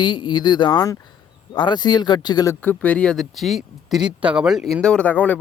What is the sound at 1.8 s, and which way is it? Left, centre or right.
Speech, left.